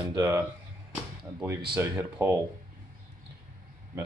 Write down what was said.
And I believe he said he hit a pole.